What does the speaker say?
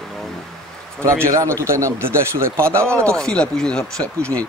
No. Wprawdzie rano tutaj nam deszcz tutaj padał, ale to chwilę później.